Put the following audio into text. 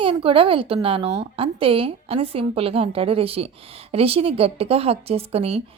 నేను కూడా వెళ్తున్నాను అంతే అని సింపుల్గా అంటాడు రిషి. రిషిని గట్టిగా హక్ చేసుకుని.